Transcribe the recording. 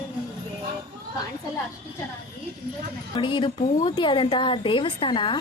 ನಿಮಗೆ ಕಾಣಿಸಲ್ಲ ಅಷ್ಟು ಚೆನ್ನಾಗಿ, ತುಂಬಾ ಚೆನ್ನಾಗಿ. ನೋಡಿ, ಇದು ಪೂರ್ತಿಯಾದಂತಹ ದೇವಸ್ಥಾನ.